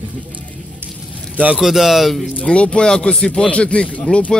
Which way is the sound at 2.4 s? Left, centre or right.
Left.